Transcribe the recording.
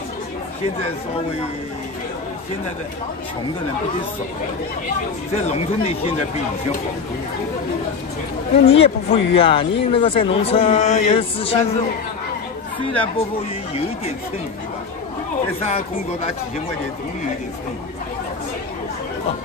现在稍微，现在的穷的人比较少，在农村里现在比以前好多了。那你也不富裕啊，你那个在农村也是知青。虽然不富裕，有一点剩余吧，在上海工作拿几千块钱，总有一点剩余。哦。